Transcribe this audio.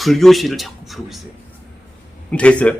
불교시를 자꾸 부르고 있어요. 그럼 됐어요?